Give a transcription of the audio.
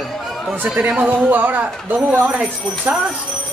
Entonces tenemos dos jugadoras expulsadas.